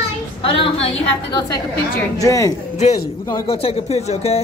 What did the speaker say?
Hold on, hon. You have to go take a picture. Drizzy, we're going to go take a picture, okay?